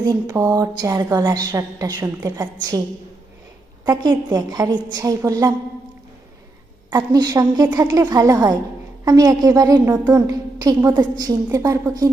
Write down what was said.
দিন পর যার গলার স্বরটা শুনতে পাচ্ছি তাকে দেখার ইচ্ছাই বললাম, আপনি সঙ্গে থাকলে ভালো হয়, আমি একেবারে নতুন, ঠিকমতো চিনতে পারবো কি।